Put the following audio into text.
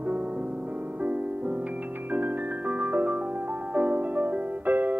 (no speech)